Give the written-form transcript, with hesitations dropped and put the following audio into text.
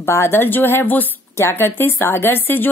बादल जो है वो क्या करते हैं, सागर से जो।